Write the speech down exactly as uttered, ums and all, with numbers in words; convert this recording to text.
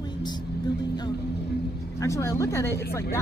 Building. Oh, actually, when I look at it, it's like that.